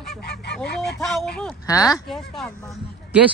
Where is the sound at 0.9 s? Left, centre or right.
Centre.